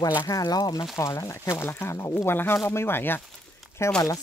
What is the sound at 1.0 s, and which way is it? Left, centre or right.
Speech, left.